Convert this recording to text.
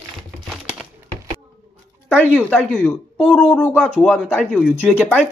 딸기우유, 딸기우유. 뽀로로가 좋아하는 딸기우유. 뒤에 이렇게 빨대.